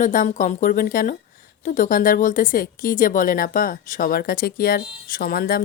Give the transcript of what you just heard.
দাম কম করবেন কেন? তো দোকানদার বলতেছে, কি যে বলেন আপা, সবার কাছে কি আর সমান দাম?